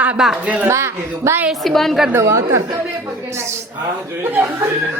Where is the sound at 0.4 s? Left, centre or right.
Right.